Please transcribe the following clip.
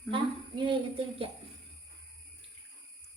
ആ, ഇനി വെയിലത്തിരിക്കാം.